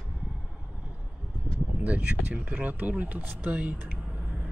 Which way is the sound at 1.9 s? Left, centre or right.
Right.